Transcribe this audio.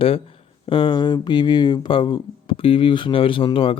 PV ഉഷനെ our സ്വന്തമാക്കും.